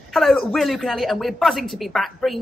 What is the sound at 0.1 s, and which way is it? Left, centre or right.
Speech, centre.